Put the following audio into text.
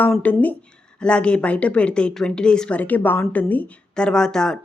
ఉంటుంది. అలాగే బయట పెడితే 20 డేస్ వరకే బాగుంటుంది. తర్వాత.